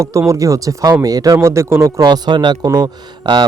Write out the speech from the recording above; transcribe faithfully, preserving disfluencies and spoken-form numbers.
মুরগি হচ্ছে ফাউমি। এটার মধ্যে কোনো ক্রস হয় না, কোনো।